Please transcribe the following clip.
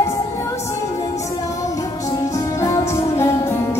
只有新人笑，有谁知道旧人？